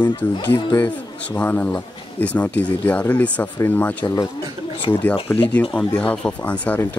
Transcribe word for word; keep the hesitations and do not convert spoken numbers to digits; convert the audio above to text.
Going to give birth, subhanallah, it's not easy. They are really suffering much a lot. So they are pleading on behalf of Ansar.